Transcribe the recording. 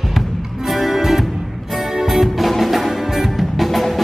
(no speech)